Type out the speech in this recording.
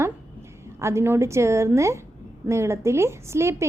അതിനോട് ചേർന്ന് നീളത്തിൽ സ്ലീപ്പിംഗ്.